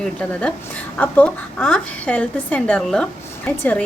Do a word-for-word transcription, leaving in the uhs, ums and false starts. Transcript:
കിട്ടുന്നത്. അപ്പോൾ ആ ഹെൽത്ത് സെൻറ്ററിൽ ചെറിയ.